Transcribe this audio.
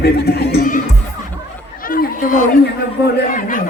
เป็น อีหยังจะบอกอีหยังเราบอกเรื่องอย่างนี้